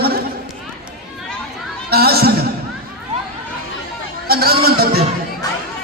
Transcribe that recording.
10-0. 15 म्हणतात ते.